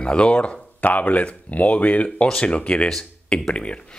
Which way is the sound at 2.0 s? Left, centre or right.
Centre.